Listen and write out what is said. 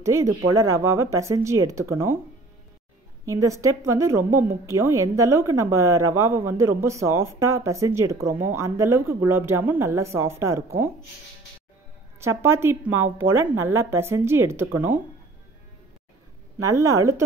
இது போல் ரவாவை பிசைஞ்சு எடுத்துக்கணும். இந்த ஸ்டெப் வந்து ரொம்ப முக்கியம். எந்த அளவுக்கு நம்ம ரவாவை வந்து ரொம்ப சாஃப்டாக பிசைஞ்சு எடுக்கிறோமோ அந்த அளவுக்கு குலாப் ஜாமுன் நல்லா சாஃப்டாக இருக்கும். சப்பாத்தி மாவு போல் நல்லா பிசைஞ்சு எடுத்துக்கணும். நல்லா அழுத்தம்.